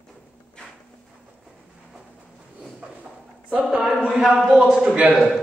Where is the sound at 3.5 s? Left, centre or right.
Centre.